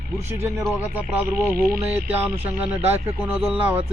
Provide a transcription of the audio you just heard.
बुरशीजन्य रोगाचा प्रादुर्भाव होऊ नये त्या अनुषंगाने डायफेकोनाझोल नावाचं.